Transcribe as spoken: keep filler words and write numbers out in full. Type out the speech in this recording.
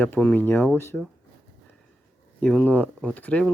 Я поміняв ось. І воно відкрив.